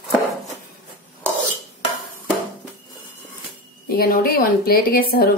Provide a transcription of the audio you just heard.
ಈಗ ನೋಡಿ, ಒಂದ್ ಪ್ಲೇಟ್ಗೆ ಸರ್ವ್.